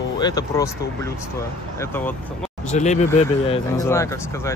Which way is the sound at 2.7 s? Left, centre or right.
Centre.